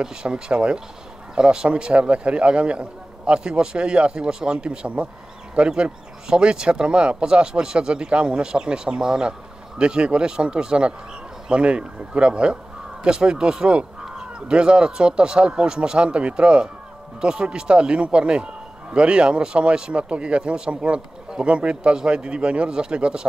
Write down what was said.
समीक्षा भयो र समीक्षा हेर्दाखेरि आगामी आर्थिक वर्षको यही आर्थिक वर्षको अन्तिमसम्म करिब करिब सबै क्षेत्रमा 50% जति काम हुन सक्ने सम्भावना देखिएकोले सन्तोषजनक भन्ने कुरा भयो। त्यसपछि दोस्रो 2074 साल पौष मसान्तभित्र दोस्रो किस्ता लिनुपर्ने गरी हाम्रो समय सीमा तोकेका थियौँ। सम्पूर्ण भूकम्प पीडित दाजुभाइ दिदीबहिनीहरू जसले गत।